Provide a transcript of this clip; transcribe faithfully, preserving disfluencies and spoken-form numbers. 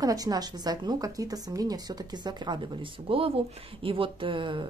Начинаешь вязать, ну, какие-то сомнения все-таки закрадывались в голову. И вот э,